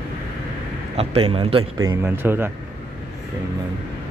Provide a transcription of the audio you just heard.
啊，北门对，北门车站，北门。